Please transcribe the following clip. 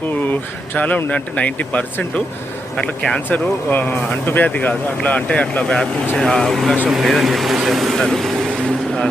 చాలా ఉండే, అంటే 90% అట్లా క్యాన్సరు అంటువ్యాధి కాదు, అట్లా అంటే అట్లా వ్యాపించే అవకాశం లేదని చెప్పేసి అంటున్నారు.